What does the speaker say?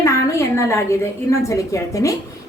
ನಾನು ಎನ್ನಲಾಗಿದೆ. ಇನ್ನೊಂದ್ಸಲಿ ಕೇಳ್ತೀನಿ.